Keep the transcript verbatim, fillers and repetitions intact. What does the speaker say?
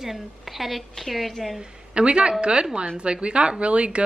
And pedicures and And we got good ones. Like we got really good.